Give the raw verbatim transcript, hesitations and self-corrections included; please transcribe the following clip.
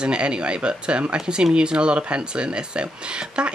In it anyway, but um, I can see me using a lot of pencil in this. So that